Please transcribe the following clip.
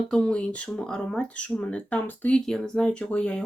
На тому іншому ароматі, що в мене там стоїть, я не знаю, чого я його.